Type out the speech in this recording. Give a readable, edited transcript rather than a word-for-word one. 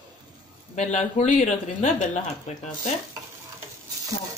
ಬೆಲ್ಲ ಹುಳಿ ಇರೋದ್ರಿಂದ ಬೆಲ್ಲ ಹಾಕಬೇಕಾಗತ್ತೆ.